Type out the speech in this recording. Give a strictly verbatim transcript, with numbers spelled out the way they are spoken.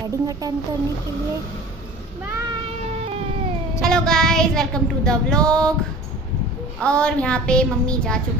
Wedding attend करने के लिए। Hello guys, welcome to the vlog. और यहाँ पे मम्मी जा चुकी।